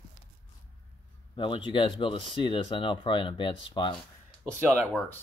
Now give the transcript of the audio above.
I want you guys to be able to see this. I know I'm probably in a bad spot. We'll see how that works.